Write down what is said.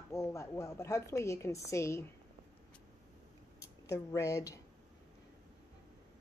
All that well, but hopefully you can see the red.